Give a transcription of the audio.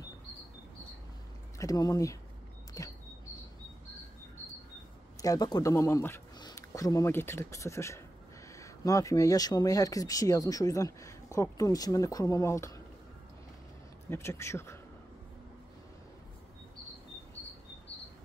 Hadi mamanı ye. Gel. Gel bak, orada mamam var. Kuru mama getirdik bu sefer. Ne yapayım ya, yaş mamayı herkes bir şey yazmış. O yüzden korktuğum için ben de kuru mama aldım. Yapacak bir şey yok.